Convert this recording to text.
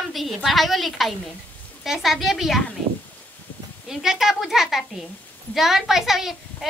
दी पढ़ाई लिखाई में चाहे शादी बियाह में। इनका का बुझाता टे जवन पैसा।